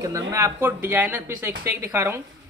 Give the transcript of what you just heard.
के अंदर मैं आपको डिजाइनर पीस एक से एक दिखा रहा हूँ।